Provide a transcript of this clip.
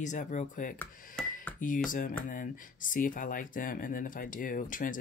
These up real quick, use them, and then see if I like them, and then if I do, transition.